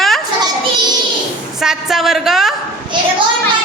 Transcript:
सातचा वर्ग.